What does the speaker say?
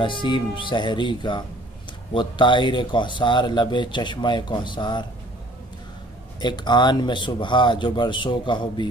नसीम सहरी का, वो ताइर कोहसार लबे चश्मा कोहसार। एक आन में सुबह जो बरसों का हो।